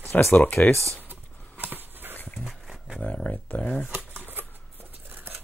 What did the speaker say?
It's a nice little case. Okay, that right there.